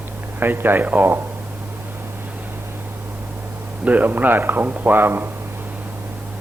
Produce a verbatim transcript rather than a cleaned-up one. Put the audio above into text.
หายใจออก ด้วยอำนาจของความ